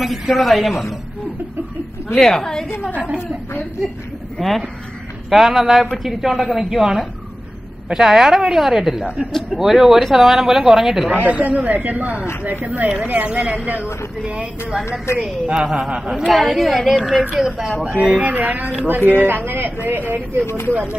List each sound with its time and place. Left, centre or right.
0.0 s a woman's voice: centre
2.1 s a woman's voice: centre
4.4 s a woman's voice: centre
11.1 s speech: right
15.1 s a woman's voice: left
15.4 s a woman's voice: centre
16.1 s a woman's voice: centre
18.2 s speech: right
20.4 s speech: left